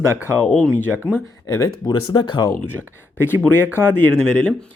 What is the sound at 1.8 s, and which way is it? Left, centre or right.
Speech, left.